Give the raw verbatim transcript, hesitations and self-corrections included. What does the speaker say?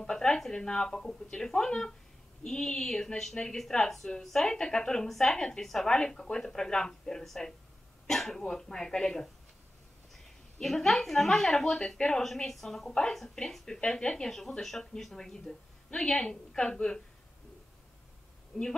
Потратили на покупку телефона и, значит, на регистрацию сайта, который мы сами отрисовали в какой-то программке, первый сайт. Вот, моя коллега. И вы знаете, нормально работает. С первого же месяца он окупается. В принципе, пять лет я живу за счет книжного гида. Ну, я как бы не